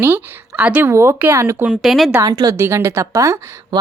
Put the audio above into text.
అది ఓకే అనుకుంటేనే దాంట్లో దిగండి తప్ప.